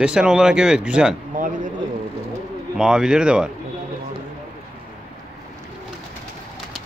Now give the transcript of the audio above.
Desen olarak evet güzel. Mavileri de var orada. Mavileri de var.